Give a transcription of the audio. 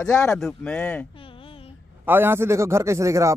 मजा आ रहा धूप में। आओ यहाँ से देखो घर कैसे दिख रहा।